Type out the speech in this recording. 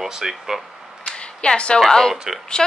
We'll see. But yeah, so I'll show